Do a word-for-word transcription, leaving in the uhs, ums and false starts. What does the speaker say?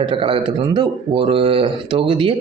கழகத்திலிருந்து ஒரு தொகுதியை.